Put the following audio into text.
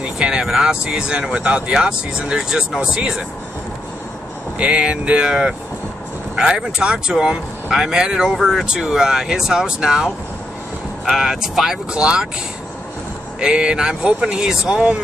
You can't have an off season. Without the off season, there's just no season. And I haven't talked to him. I'm headed over to his house now. It's 5 o'clock, and I'm hoping he's home.